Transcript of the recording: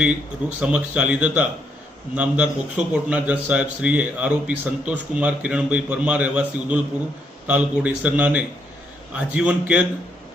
સમક્ષ ચાલી જતા નામદાર પોક્સો કોર્ટના જજ સાહેબ શ્રીએ આરોપી સંતોષકુમાર કિરણભાઈ પરમાર, રહેવાસી ઉદલપુર, તાલુકો ડેસરનાને આજીવન કેદ.